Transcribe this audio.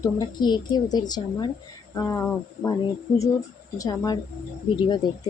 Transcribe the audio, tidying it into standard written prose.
তোমরা কে কে ওদের জামার মানে পুজোর জামার ভিডিও দেখতে।